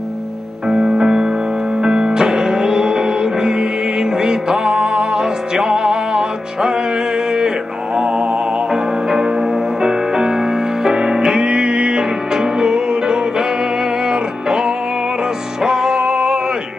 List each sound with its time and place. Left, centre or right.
0.7 s music: centre